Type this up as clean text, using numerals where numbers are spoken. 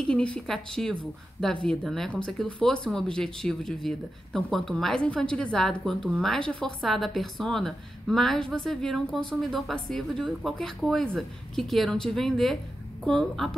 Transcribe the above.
Significativo da vida, né? Como se aquilo fosse um objetivo de vida. Então, quanto mais infantilizado, quanto mais reforçada a persona, mais você vira um consumidor passivo de qualquer coisa que queiram te vender com a